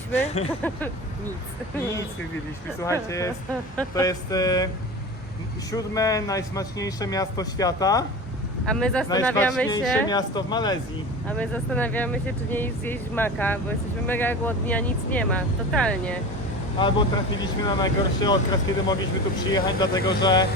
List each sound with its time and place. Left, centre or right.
0.1 s speech: left
0.6 s speech: centre
2.8 s a man's voice: centre
5.7 s a man's voice: centre
16.7 s a man's voice: centre
19.5 s a man's voice: centre